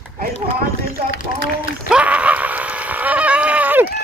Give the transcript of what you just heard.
I wanted a post.